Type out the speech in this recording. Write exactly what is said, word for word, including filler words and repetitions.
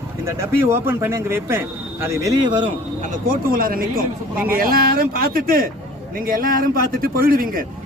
இந்த டப்பியை ஓபன் பண்ணி அங்க வைப்பேன், அது வெளியே வரும், அந்த கோட்டு உள்ளார நிற்கும். நீங்க எல்லாரும் பார்த்துட்டு நீங்க எல்லாரும் பார்த்துட்டு போயிடுவீங்க.